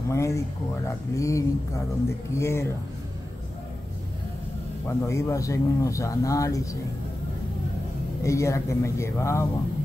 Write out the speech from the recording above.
Médicos, a la clínica, donde quiera. Cuando iba a hacer unos análisis, ella era que me llevaba.